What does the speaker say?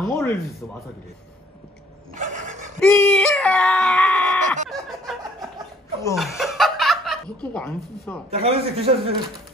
장어를 주셨어, 와사비를. 우와. 흑호가 안 씻어. 자, 가면서 드셔주세요.